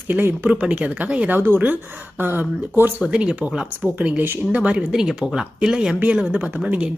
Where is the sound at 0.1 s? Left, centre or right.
Right.